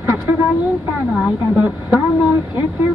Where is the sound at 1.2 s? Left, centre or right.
Centre.